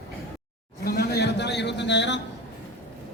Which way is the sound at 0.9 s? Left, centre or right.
Left.